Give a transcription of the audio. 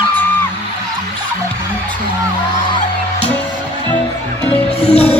(no speech)